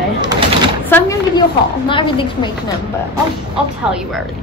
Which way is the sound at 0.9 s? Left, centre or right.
Centre.